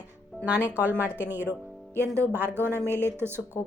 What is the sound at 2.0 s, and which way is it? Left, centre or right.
A woman's voice, right.